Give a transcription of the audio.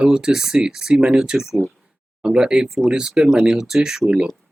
হচ্ছে C, C মানে হচ্ছে 4, আমরা এই 4 স্কোয়ার মানে হচ্ছে 16।